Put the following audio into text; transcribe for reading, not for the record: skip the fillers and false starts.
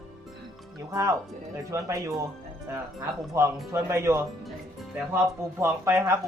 หิวข้าวเออชวนไปอยู่หาปู่พองชวนไปอยู่ แต่พอปู่พองไปหาปู่